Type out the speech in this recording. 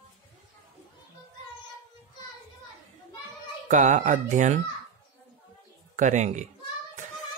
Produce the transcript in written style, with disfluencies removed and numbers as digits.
का अध्ययन करेंगे।